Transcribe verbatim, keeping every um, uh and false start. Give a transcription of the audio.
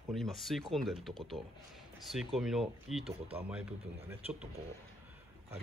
この今吸い込んでるとこと吸い込みのいいとこと甘い部分がね、ちょっとこうあり。